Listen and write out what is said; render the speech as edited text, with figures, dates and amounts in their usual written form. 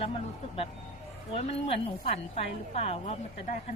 แล้วมันรู้สึกแบบโอ๊ยมันเหมือนหนูฝันไปหรือเปล่าว่ามันจะได้ข